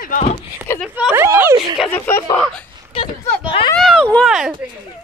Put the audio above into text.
Because of football. Because of football. Because of football. Ow! What?